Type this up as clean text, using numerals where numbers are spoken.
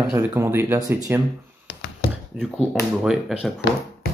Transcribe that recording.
J'avais commandé la 7ème, du coup en Blu-ray à chaque fois.